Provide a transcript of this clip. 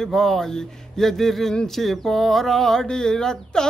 బాయి ఎదిరించి పోరాడి రక్త.